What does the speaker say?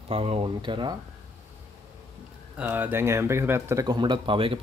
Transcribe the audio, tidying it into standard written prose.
Power on කරා. දැන් amp එක පැත්තට කොහොමදත් පවර් එක.